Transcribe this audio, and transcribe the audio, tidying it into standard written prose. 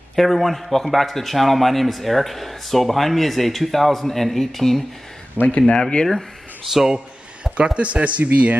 Hey everyone, welcome back to the channel. My name is Eric. So behind me is a 2018 Lincoln Navigator. So got this SUV in.